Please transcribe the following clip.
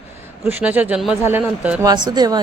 कृष्णाचा जन्म झाल्यानंतर वासुदेवा.